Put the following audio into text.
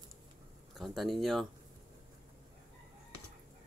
Kaunta ninyo.